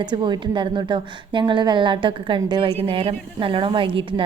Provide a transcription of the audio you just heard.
പോയിട്ടുണ്ടായിരുന്നു കേട്ടോ. ഞങ്ങൾ വെള്ളാട്ടമൊക്കെ കണ്ട് വൈകുന്നേരം നല്ലോണം വൈകിയിട്ടുണ്ടായിരുന്നു.